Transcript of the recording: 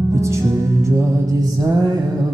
It's change your desire.